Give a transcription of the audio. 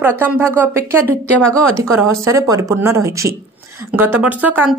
ପ୍ରଥମ ଭାଗ ଅପେକ୍ଷା ଦ୍ୱିତୀୟ ଭାଗ ଅଧିକ ରହସ୍ୟରେ ପରିପୂର୍ଣ୍ଣ ରହିଛି। ଗତବର୍ଷ କାନ୍ତା।